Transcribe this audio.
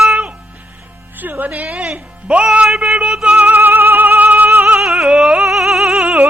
ಶಿವನೇ. ಬಾಯ್ ಬಿಡುತ್ತ.